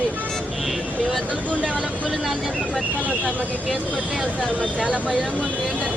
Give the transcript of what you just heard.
మేము అద్దెలకు ఉండే వాళ్ళ కూలి నాలుగు చేస్తాం బతకాలి సార్. మాకు ఈ కేసు కొట్టేయాలి సార్. మాకు చాలా భయంగా ఉంది. ఏం.